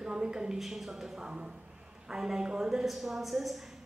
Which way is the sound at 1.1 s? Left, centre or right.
Right.